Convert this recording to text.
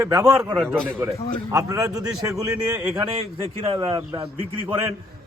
ব্যবহার করার জন্য করে। আপনারা যদি সেগুলি নিয়ে এখানে কিনা বিক্রি করেন।